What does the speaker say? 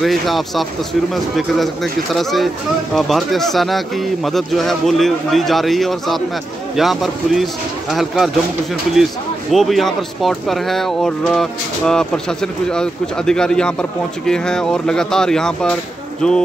रही है। आप साफ तस्वीरों में देखे जा सकते हैं किस तरह से भारतीय सेना की मदद जो है वो ली जा रही है और साथ में यहाँ पर पुलिस अहलकार, जम्मू कश्मीर पुलिस वो भी यहाँ पर स्पॉट पर है और प्रशासन कुछ अधिकारी यहाँ पर पहुँच चुके हैं और लगातार यहाँ पर जो।